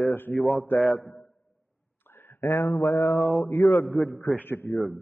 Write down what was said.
And you want that. And, well, you're a good Christian. You're a